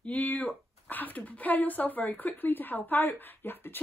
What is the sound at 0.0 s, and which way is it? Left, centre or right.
Speech, left.